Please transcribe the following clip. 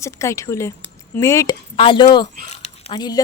त्याच्यात काय ठेवलंय? मीठ, आलं आणि.